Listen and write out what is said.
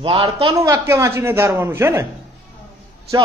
વાર્તાનું વાક્ય વાંચીને ધારવાનું છે ને? ચાલો.